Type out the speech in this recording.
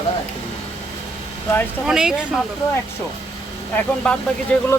প্রাইসটা অনেক সুন্দর। মাত্র 100। এখন বাদ বাকি যেগুলো।